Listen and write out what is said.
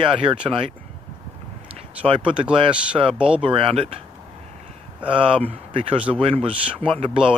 Out here tonight. So I put the glass bulb around it because the wind was wanting to blow.